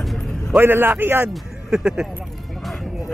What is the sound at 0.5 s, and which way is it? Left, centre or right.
Speech, right.